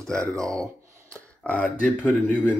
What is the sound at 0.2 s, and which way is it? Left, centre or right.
Speech, right.